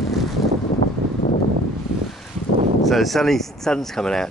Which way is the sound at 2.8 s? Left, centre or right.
Centre.